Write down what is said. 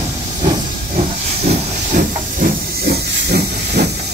(no speech)